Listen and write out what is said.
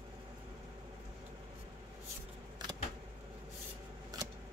(no speech)